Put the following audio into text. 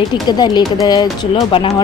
ᱴᱷᱤᱠ ᱠᱟᱫᱟ, ᱞᱟᱹᱭ ᱠᱟᱫᱟ ᱪᱚᱞᱚ ᱵᱟᱱᱟ ᱦᱚᱲ᱾